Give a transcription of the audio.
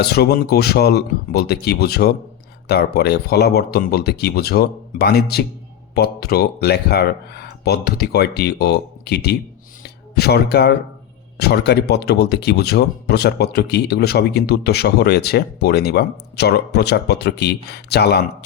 শ্রবণ কৌশল বলতে কি বুঝো? তারপরে ফলাবর্তন বলতে কি বুঝো? বাণিজ্যিক পত্র লেখার পদ্ধতি কয়টি ও কীটি? সরকারি পত্র বলতে কি বুঝো? প্রচারপত্র কি? এগুলো সবই কিন্তু উত্তর সহ রয়েছে, পড়ে নিবা। প্রচারপত্র কি? চালান।